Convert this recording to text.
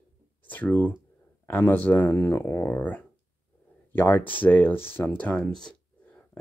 through Amazon or yard sales sometimes.